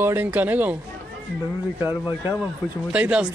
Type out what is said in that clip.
ریکارڈنگ کنگا ہوں۔ ریکارڈ ما کیا من پوچھ۔ تئی دست۔